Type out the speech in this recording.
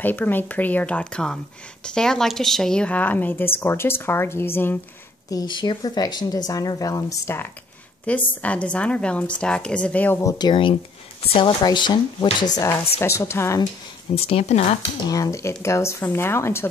papermadeprettier.com. Today I'd like to show you how I made this gorgeous card using the Sheer Perfection Designer Vellum Stack. This Designer Vellum Stack is available during Celebration, which is a special time in Stampin' Up, and it goes from now until